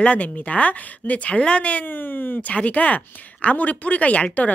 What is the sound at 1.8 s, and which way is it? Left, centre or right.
Speech, left.